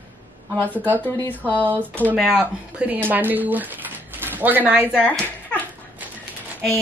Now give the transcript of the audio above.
I'm about to go through these clothes, pull them out, put it in my new organizer.